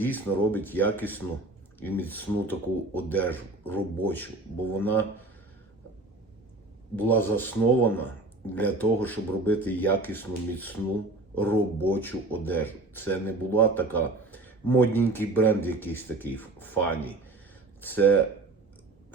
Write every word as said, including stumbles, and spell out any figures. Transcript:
Дійсно робить якісну і міцну таку одежу, робочу, бо вона була заснована для того, щоб робити якісну, міцну робочу одежу. Це не була така модненький бренд якийсь такий funny. Це.